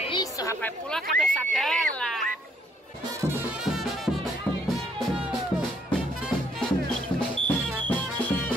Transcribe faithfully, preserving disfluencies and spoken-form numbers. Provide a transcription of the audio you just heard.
Isso, rapaz, pulou a cabeça dela.